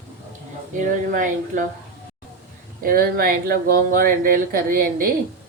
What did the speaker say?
ఈరోజు మా ఇంట్లో గోంగూర ఎండ్రాయిలు కర్రీ అండి.